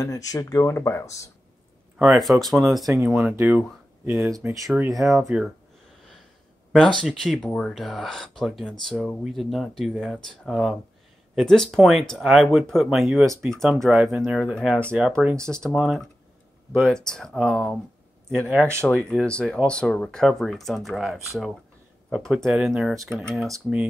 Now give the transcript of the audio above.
And it should go into BIOS. All right, folks, one other thing you want to do is make sure you have your mouse and your keyboard plugged in. So we did not do that. At this point, I would put my USB thumb drive in there that has the operating system on it, but it actually is also a recovery thumb drive. So if I put that in there, it's going to ask me.